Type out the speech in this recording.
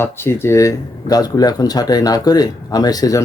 ভাবছি যে গাছগুলো এখন ছাঁটাই না করে আমের সিজন।